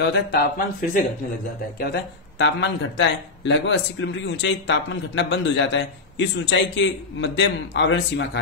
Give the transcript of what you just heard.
होता है, तापमान फिर से घटने लग जाता है। क्या होता है, तापमान घटता है, लगभग 80 किलोमीटर की ऊंचाई तापमान घटना बंद हो जाता है। इस ऊंचाई के मध्य आवरण सीमा कहा।